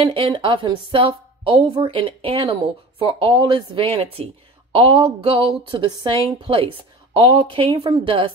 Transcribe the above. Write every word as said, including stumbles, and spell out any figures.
In and of himself over an animal for all its vanity. All go to the same place. All came from dust.